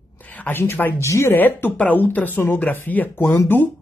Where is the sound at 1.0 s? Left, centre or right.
Left.